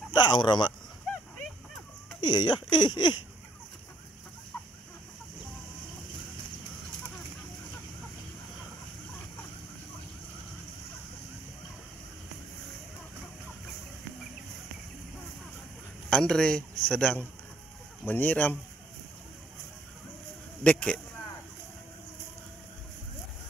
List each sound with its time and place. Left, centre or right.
0.1 s speech: left
2.1 s speech: left
16.1 s a man's voice: centre
18.0 s speech: left
20.6 s a man's voice: centre